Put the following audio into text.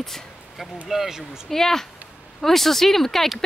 Camouflage. Ja, we zullen zien. We kijken.